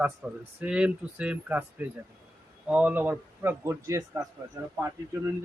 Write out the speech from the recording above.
কাজ পাবেন, same to same কাজ পেয়ে যাবেন। অল ওভার পুরো গর্জিয়াস কাজ করা। যারা পার্টির জন্য।